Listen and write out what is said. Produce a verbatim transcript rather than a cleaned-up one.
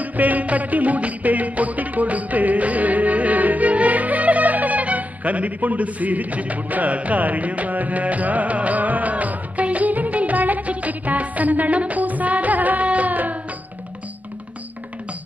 இருப்பேன், கட்டி முடிப்பேன், கொட்டி கொடுப்பேன். கன்னி பொண்ணு சிரிச்சு புட்டா காரியமாகாதா? கையிரண்டில் வளைச்சுக்கிட்டா சந்தனம் பூசாதா?